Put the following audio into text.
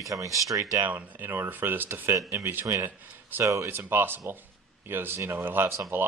Coming straight down in order for this to fit in between it. So it's impossible because, you know, it'll have some velocity.